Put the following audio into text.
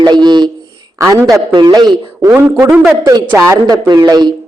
பிள்ளையே, அந்த பிள்ளை உன் குடும்பத்தை சார்ந்த பிள்ளை.